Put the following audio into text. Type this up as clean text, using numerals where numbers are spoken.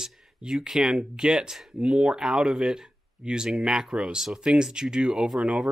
You can get more out of it using macros. So things that you do over and over.